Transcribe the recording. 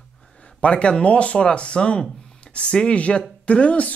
Para que a nossa oração seja transformada.